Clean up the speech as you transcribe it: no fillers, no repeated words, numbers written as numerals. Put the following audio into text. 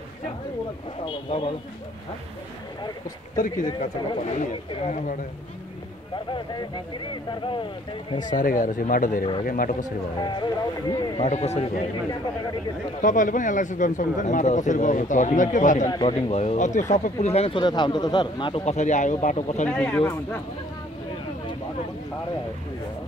कसरी के चाहिँ काँचो बनाउने कहाँबाट? साह्रै गाह्रो छ, माटो धेरै भयो क्या। माटो कसरी भयो? माटो कसरी भयो? तपाईँहरूले पनि एनालाइसिस गर्न सक्नुहुन्छ नि, माटो कसरी भयो? प्लटिङ भयो। त्यो सबै पुलिसलाई नै सोधेर थाहा हुन्छ त सर, माटो कसरी आयो, बाटो कसरी बिग्रियो। बाटो पनि साह्रै आयो।